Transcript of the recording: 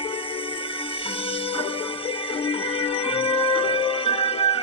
(no speech)